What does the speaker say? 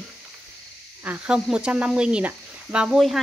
À không, 150.000 ạ. Và vôi